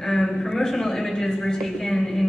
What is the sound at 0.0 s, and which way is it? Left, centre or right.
A woman's voice, centre.